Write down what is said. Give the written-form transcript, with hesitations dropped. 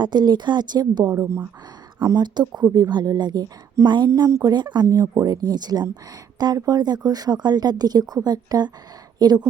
তাতে লেখা আছে বড় মা। আমার তো খুবই ভালো লাগে। মায়ের নাম করে আমিও পরে নিয়েছিলাম। তারপর দেখো সকালটার দিকে খুব একটা এরকম।